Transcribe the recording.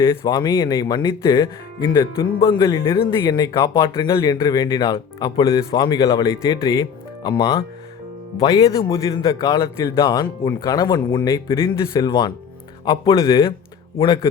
சுவாமி, என்னை மன்னித்து இந்த துன்பங்களிலிருந்து என்னை காப்பாற்றுங்கள் என்று வேண்டினாள். அப்பொழுது சுவாமிகள் அவளை தேற்றி, அம்மா, வயது முதிர்ந்த காலத்தில்தான் உன் கணவன் உன்னை பிரிந்து செல்வான். அப்பொழுது உனக்கு